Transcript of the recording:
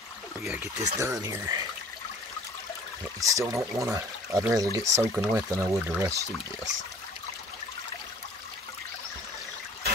We gotta get this done here. But we still don't want to, I'd rather get soaking wet than I would to rush through this.